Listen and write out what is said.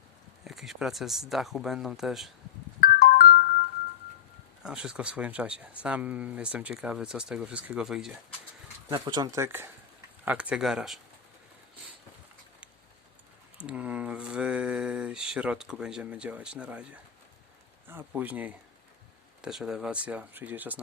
Jakieś prace z dachu będą też. A wszystko w swoim czasie. Sam jestem ciekawy, co z tego wszystkiego wyjdzie. Na początek akcja garaż. W środku będziemy działać na razie. A później też elewacja. Przyjdzie czas na